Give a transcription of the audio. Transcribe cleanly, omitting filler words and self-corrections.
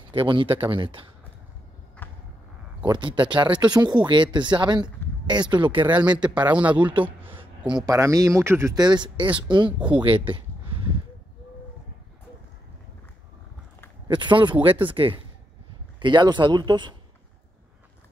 Qué bonita camioneta. Cortita, charra. Esto es un juguete, ¿saben? Esto es lo que realmente para un adulto, como para mí y muchos de ustedes, es un juguete. Estos son los juguetes que ya los adultos